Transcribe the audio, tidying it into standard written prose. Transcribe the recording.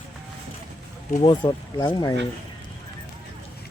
อุโบสถหลังใหม่